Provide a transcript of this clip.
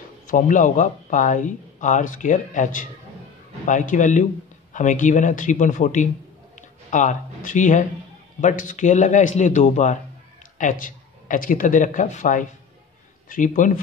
Formula होगा पाई are square H. पाई की value हमें गिवन है 3.14, आर 3 है बट स्क्वायर लगा है इसलिए दो बार, एच कितना दे रखा है 5, 3.